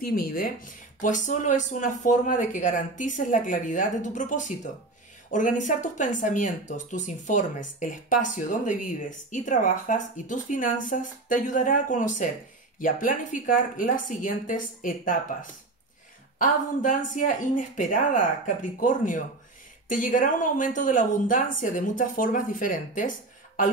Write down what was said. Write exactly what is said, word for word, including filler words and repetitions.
Intimide, pues solo es una forma de que garantices la claridad de tu propósito. Organizar tus pensamientos, tus informes, el espacio donde vives y trabajas y tus finanzas te ayudará a conocer y a planificar las siguientes etapas. Abundancia inesperada, Capricornio. Te llegará un aumento de la abundancia de muchas formas diferentes.